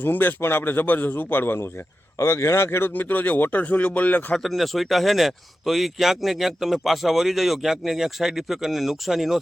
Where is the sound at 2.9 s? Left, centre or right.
Left.